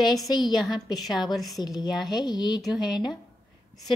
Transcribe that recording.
ऐसे ही यहाँ पेशावर से लिया है। ये जो है ना।